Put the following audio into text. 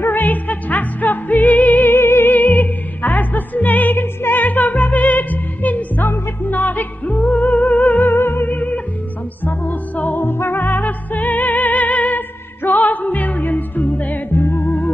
Embrace catastrophe as the snake ensnares the rabbit in some hypnotic gloom. Some subtle soul paralysis draws millions to their doom.